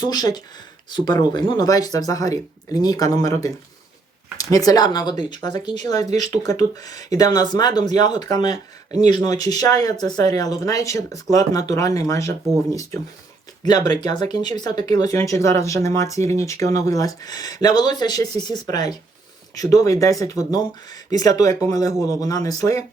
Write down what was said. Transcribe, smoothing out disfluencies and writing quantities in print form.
Сушить, суперовий. Ну, Novage це взагалі лінійка номер один. Міцелярна водичка закінчилась, дві штуки тут. Іде в нас з медом, з ягодками, ніжно очищає. Це серія Love Nature, склад натуральний майже повністю. Для бриття закінчився такий лосьйончик, зараз вже нема цієї лінійки, оновилась. Для волосся ще CC спрей. Чудовий, 10 в одному. Після того, як помили голову, нанесли.